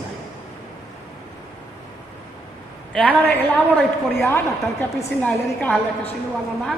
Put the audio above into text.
এহানরে elaborate করিয়া doctor K P সিনহাই লেরিক আহান লেখেছিল, উহানর নাঙ